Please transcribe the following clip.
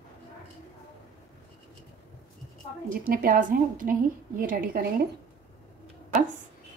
जितने प्याज हैं उतने ही ये रेडी करेंगे। बस।